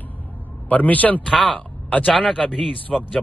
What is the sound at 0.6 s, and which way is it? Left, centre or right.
Speech, left.